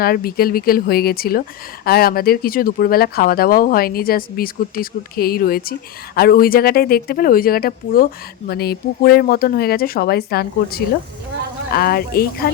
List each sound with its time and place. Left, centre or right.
0.0 s speech: left